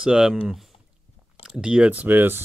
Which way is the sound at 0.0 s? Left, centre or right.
Centre.